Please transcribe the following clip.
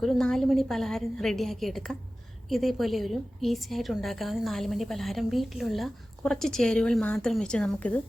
ഒരു 4 മണി പലഹാരം റെഡിയാക്കി എടുക്കാം. ഇതേപോലെ ഒരു ഈസി ആയിട്ട് ഉണ്ടാക്കാവുന്ന 4 മണി പലഹാരം വീട്ടിലുള്ള കുറച്ച് ചേരുവകൾ മാത്രം വെച്ച് നമുക്കിത്.